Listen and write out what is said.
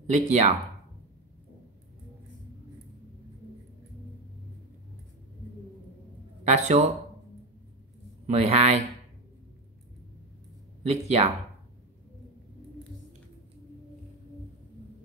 Lít dầu. Đáp số 12 lít dầu.